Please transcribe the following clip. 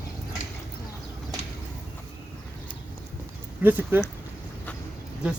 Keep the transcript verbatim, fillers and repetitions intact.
Ne çıktı?